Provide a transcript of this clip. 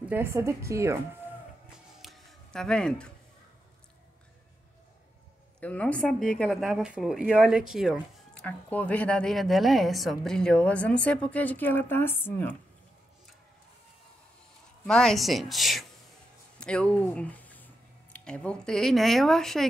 Dessa daqui, ó. Tá vendo? Eu não sabia que ela dava flor. E olha aqui, ó. A cor verdadeira dela é essa, ó. Brilhosa. Não sei por que de que ela tá assim, ó. Mas, gente, eu voltei, né? Eu achei